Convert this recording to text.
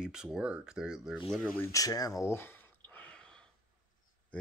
Work. They're literally channel.